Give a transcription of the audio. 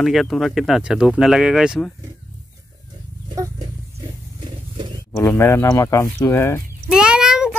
बन गया तुम्हारा, कितना अच्छा धूप नहीं लगेगा इसमें। बोलो मेरा नाम आकांशु है। मेरा नाम।